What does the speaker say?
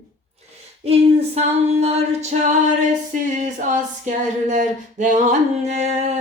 İnsanlar çaresiz, askerler de anne.